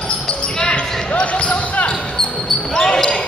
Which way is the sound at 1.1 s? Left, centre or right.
Left.